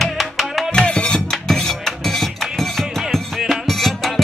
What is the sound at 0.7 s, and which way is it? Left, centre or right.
Music, centre.